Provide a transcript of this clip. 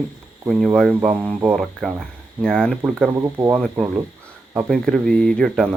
കുഞ്ഞുവായും bumper ഉറക്കാണ്. ഞാൻ പുളിക്കറമ്പൊക്കെ പോകാൻ നിൽക്കണുള്ളൂ. അപ്പോൾ എനിക്കൊരു വീഡിയോ ഇട്ടാൽ.